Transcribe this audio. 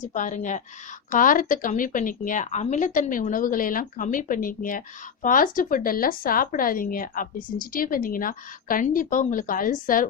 பாருங்க. காரத்தை கம்மி பண்ணிக்கங்க. அமிலத்தன்மை உணவுகளை எல்லாம் கம்மி பண்ணிக்கங்க. ஃபாஸ்ட் ஃபுட்டெல்லாம் சாப்பிடாதீங்க. அப்படி செஞ்சுட்டே வந்தீங்கன்னா கண்டிப்பாக உங்களுக்கு அல்சர்.